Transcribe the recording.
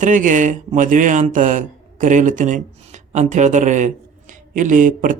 ಜಾತ್ರೆಗೆ ಮದುವೆ ಅಂತ ಕರೆಯಲತ್ತೀನಿ ಅಂತ ಹೇಳ್ತಾರೆ. ಇಲ್ಲಿ.